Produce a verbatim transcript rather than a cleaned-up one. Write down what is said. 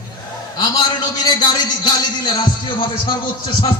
আমার নবীরে গালি গালি দিলে রাষ্ট্রীয়ভাবে সর্বোচ্চ শাস্তি।